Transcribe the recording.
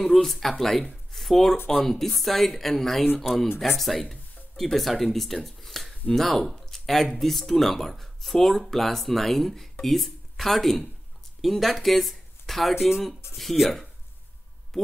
Rules applied, 4 on this side and 9 on that side. Keep a certain distance. Now add these two number, 4 plus 9 is 13. In that case 13 here.